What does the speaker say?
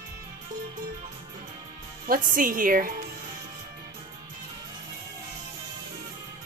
Let's see here.